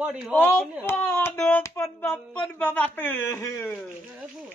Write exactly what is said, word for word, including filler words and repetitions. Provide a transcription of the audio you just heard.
अपन अपन अपन बापा पे।